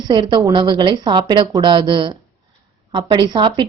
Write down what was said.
சேர்த்த உணவுகளை சாப்பிடக்கூடாது. அப்படி சாப்பிட்டால்.